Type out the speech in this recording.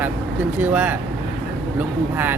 ครับขึ้นชื่อว่า หลวงปู่พาน